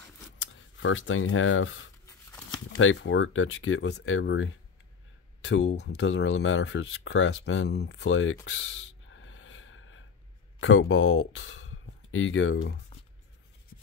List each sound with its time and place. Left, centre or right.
0.4 s speech: left
2.0 s a sound: centre
2.7 s speech: left
8.5 s gasp: left
10.6 s speech: left